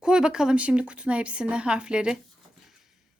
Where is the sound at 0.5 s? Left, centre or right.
Right.